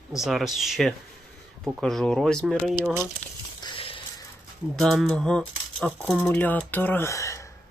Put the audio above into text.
Зараз ще покажу розміри його, даного акумулятора.